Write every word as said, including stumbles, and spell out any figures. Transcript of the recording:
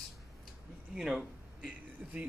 You know, the,